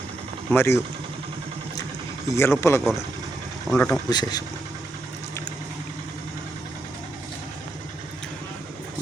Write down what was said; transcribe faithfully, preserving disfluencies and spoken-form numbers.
మరియు ఎలుపల కూడా ఉండటం విశేషం.